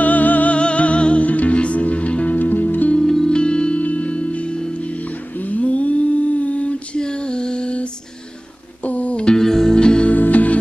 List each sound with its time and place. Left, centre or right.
0.0 s music: left
0.6 s music: left
2.3 s music: left
3.0 s music: centre; by 4.6 s left
5.4 s a sound: left
7.0 s female singing: left
8.8 s music: left
9.3 s music: centre
9.8 s music: left
10.0 s music: left